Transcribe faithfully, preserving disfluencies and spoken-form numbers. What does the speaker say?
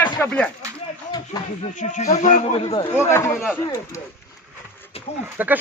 Блядь! Сколько тебе надо? Так а.